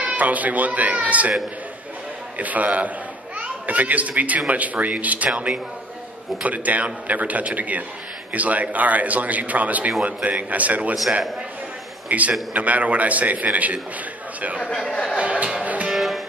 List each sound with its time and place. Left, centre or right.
0.2 s speech: right
2.3 s a child's voice: right
12.1 s speech: right
15.1 s music: right
15.9 s music: centre